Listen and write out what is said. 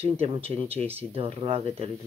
Sfinte Mucenice Isidor, roagă-te lui.